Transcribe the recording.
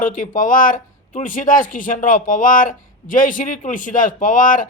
Maruti Pawar, Tulshidas Kishanrao Pawar, Jayashree Tulshidas Pawar.